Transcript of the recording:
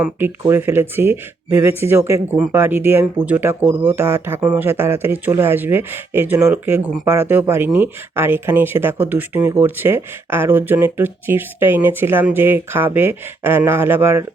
Complete করে ফেলেছি। ভেবেছি যে ওকে ঘুম পাড়িয়ে দিয়ে আমি পুজোটা করব, তা ঠাকুরমশাই তাড়াতাড়ি চলে আসবে, এর জন্য ওকে ঘুম পাড়াতেও পারিনি। আর এখানে এসে দেখো দুষ্টুমি করছে। আর ওর জন্য একটু চিপসটা এনেছিলাম যে খাবে, না হলে আবার।